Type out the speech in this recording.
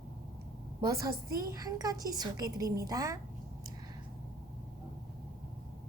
버섯이 한 가지 소개해드립니다.